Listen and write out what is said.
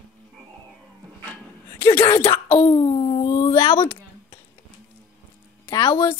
You're gonna die. Oh, that was.